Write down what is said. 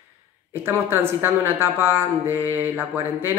Estamos transitando una etapa de la cuarentena.